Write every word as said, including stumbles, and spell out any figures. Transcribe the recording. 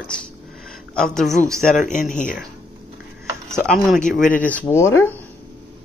Of the roots that are in here. So I'm gonna get rid of this water.